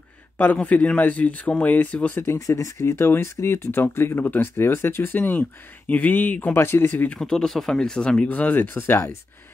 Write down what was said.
Para conferir mais vídeos como esse, você tem que ser inscrita ou inscrito. Então clique no botão inscreva-se e ative o sininho. Envie e compartilhe esse vídeo com toda a sua família e seus amigos nas redes sociais.